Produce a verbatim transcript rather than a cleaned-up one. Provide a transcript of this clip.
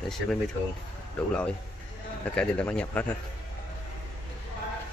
Xe máy thường đủ loại, tất cả đều là máy nhập hết ha.